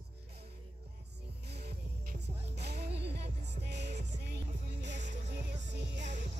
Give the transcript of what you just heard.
Every passing new day. Oh, nothing stays the same from yesteryear. See how.